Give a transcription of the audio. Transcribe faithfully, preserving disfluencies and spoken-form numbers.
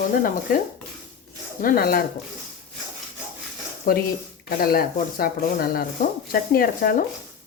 வந்து நமக்கு இன்னும் நல்லாயிருக்கும். பொரி கடலை போட்டு சாப்பிடவும் நல்லாயிருக்கும். சட்னி அரைச்சாலும்.